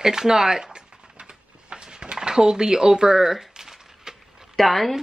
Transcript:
It's not totally overdone.